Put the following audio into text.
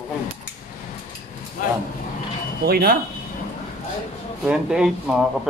Okay. Yan. Okay na? 28 mga.